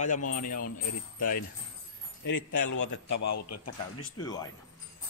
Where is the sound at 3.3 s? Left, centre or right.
Left.